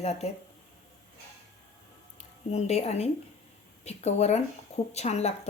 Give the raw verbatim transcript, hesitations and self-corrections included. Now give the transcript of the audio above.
जातात. उंडे आणि फिक्कं वरण खूप छान लागतं.